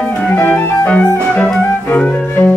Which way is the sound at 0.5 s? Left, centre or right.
Left.